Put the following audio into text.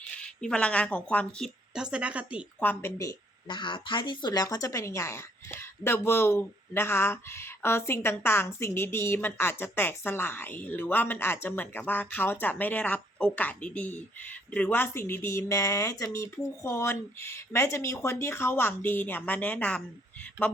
มีพลังงานของความคิดทัศนคติความเป็นเด็กนะคะ ท้ายที่สุดแล้วเขาจะเป็นยังไงอะ The World นะคะสิ่งต่างๆ สิ่งดีๆ มันอาจจะแตกสลาย หรือว่ามันอาจจะเหมือนกับว่าเขาจะไม่ได้รับโอกาสดีๆ หรือว่าสิ่งดีๆ แม้จะมีผู้คน แม้จะมีคนที่เขาหวังดีเนี่ยมาแนะนำมา